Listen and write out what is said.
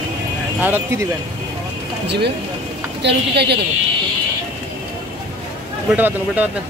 আর কি দিবেন? জিবে এটা রুটি কাইটে দেবো। উল্টা বাদ দেন, উল্টা বাদ দেন।